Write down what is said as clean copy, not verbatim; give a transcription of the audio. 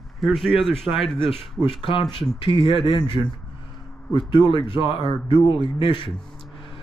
Here's the other side of this Wisconsin T-head engine with dual exhaust or dual ignition.